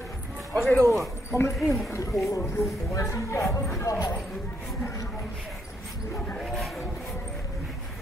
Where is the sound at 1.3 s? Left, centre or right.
Left.